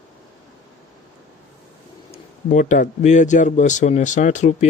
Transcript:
બોટાદ 2260 રૂપિયા.